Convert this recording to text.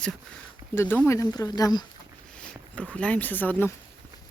Додому йдемо, проведемо. Прогуляємося заодно.